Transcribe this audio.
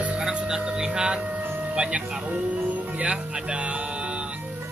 Sekarang sudah terlihat banyak karung ya, ada.